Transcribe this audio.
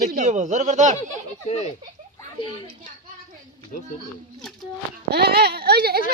কি হবো? জোর করে ধর। ওই যে।